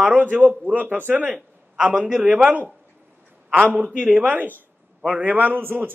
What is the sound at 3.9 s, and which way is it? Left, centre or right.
Speech, right.